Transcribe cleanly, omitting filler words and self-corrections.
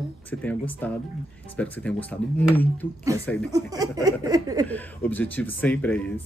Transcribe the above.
Que você tenha gostado. Espero que você tenha gostado muito, que essa é a ideia. O objetivo sempre é esse.